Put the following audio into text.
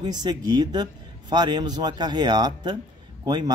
Em seguida, faremos uma carreata com a